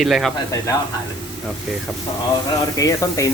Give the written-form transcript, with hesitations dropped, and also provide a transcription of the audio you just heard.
กินเลยครับ ถ่ายเสร็จแล้วถ่ายเลย โอเคครับ เอาตะกี้ส้นตีน